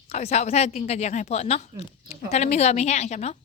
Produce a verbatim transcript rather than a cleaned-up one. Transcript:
ข้าวเช้าถ้ากินกันอยากให้พอเนาะ ถ้าเรามีเหือมีแห้งใช่เนาะ.